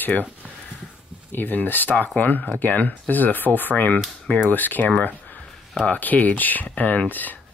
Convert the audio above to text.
To even the stock one. Again, this is a full frame mirrorless camera cage, and